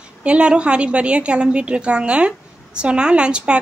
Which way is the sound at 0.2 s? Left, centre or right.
Centre.